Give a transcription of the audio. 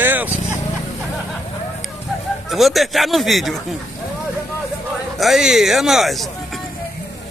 Eu vou deixar no vídeo. Aí, é nóis.